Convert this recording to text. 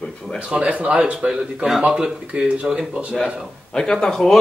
Ik vond het echt gewoon echt een Ajax-speler. Die kan makkelijk, die kun je zo inpassen. Ja. Weet je wel. Ik had dan gehoord.